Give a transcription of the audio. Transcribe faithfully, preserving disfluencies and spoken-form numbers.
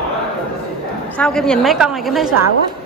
Sao Kim nhìn mấy con này Kim thấy sợ quá.